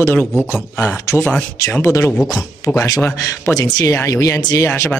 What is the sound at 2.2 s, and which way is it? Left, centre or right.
Speech, left.